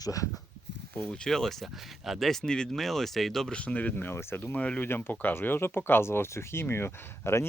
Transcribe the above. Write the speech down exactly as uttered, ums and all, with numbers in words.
Получилося, а десь не відмилося, і добре, що не відмилося. Думаю, людям покажу. Я вже показував цю хімію раніше.